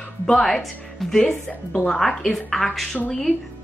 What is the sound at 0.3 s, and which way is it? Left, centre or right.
Speech, centre.